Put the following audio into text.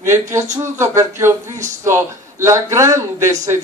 Mi è piaciuto perché ho visto la grande